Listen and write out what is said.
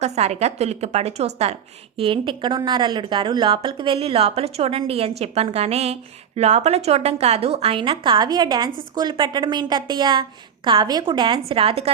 ఒక్కసారిగా తులిక్కిపడి చూస్తారు. ఏంటి ఇక్కడ ఉన్నారు అల్లుడు గారు, లోపలికి వెళ్ళి లోపల చూడండి అని చెప్పాను. కానీ లోపల చూడడం కాదు, అయినా కావ్య డ్యాన్స్ స్కూల్ పెట్టడం ఏంటి అత్తయ్య, కావ్యకు డ్యాన్స్ రాదు కదా.